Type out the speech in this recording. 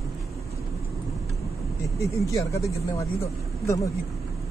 इनकी हरकतें गिरने वाली तो दोनों की।